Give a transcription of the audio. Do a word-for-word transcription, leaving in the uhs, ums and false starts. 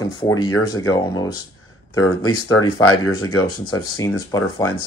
forty years ago almost. They're at least thirty-five years ago since I've seen this butterfly in